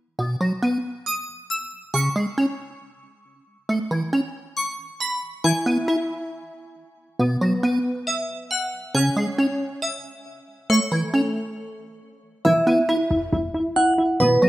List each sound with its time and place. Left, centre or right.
0.1 s music: centre
3.6 s music: centre
7.2 s music: centre
9.5 s music: centre
10.7 s music: centre
12.4 s music: centre